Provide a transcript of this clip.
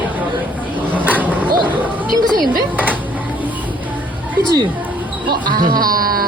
어? 핑크색인데? 그치? 어, 아.